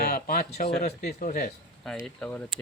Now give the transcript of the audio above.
5-6 વર્ષથી તો છે. હા, એટલા વર્ષ.